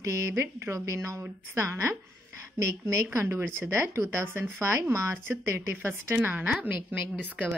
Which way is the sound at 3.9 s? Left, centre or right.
Right.